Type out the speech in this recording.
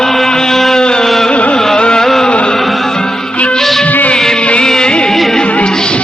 İkimiz.